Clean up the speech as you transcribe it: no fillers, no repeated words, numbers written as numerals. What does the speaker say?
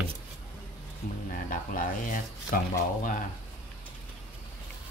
Mình đọc lại toàn bộ.